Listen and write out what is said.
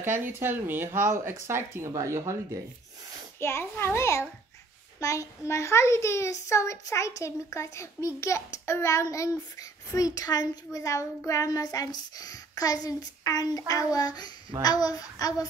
Can you tell me how exciting about your holiday? Yes, I will. My holiday is so exciting because we get around and free times with our grandmas and cousins and our